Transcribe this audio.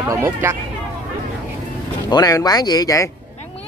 Đồ múc chắc. Ủa này mình bán gì vậy chị?